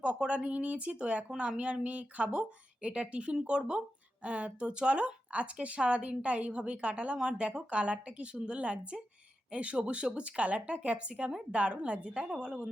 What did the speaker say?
পকোড়া নিয়ে নিয়েছি, তো এখন আমি আর মেয়ে খাবো, এটা টিফিন করব। তো চলো আজকে সারাদিনটা এইভাবেই কাটালাম। আর দেখো কালারটা কি সুন্দর লাগছে, এই সবুজ সবুজ কালারটা ক্যাপসিকামের দারুণ লাগছে, তাই না বলো?